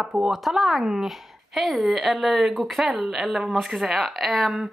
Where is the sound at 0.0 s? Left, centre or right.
Centre.